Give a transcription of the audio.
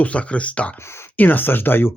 Христа і насаждаю.